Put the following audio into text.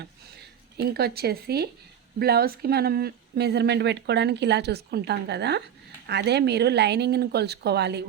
ఇంకొచ్చేసి బ్లౌజ్కి మనం మెజర్మెంట్ పెట్టుకోవడానికి ఇలా చూసుకుంటాం కదా, అదే మీరు లైనింగ్ని కొలుచుకోవాలి.